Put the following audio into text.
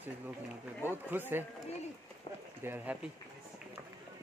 लोग यहाँ पे बहुत खुश है, they are happy.